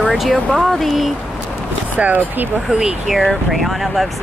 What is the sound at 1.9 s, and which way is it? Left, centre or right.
Speech, right.